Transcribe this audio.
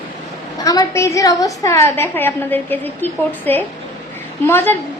আমার পেজের অবস্থা দেখাই আপনাদেরকে যে কি করছে। মজার।